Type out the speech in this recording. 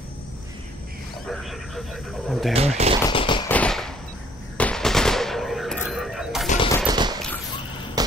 Oh, they are here.